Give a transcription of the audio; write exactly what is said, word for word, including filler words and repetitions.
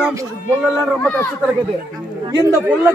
புள்ளெல்லாம் ரொம்ப கஷ்டத்துல இருக்குது. இந்த புள்ள.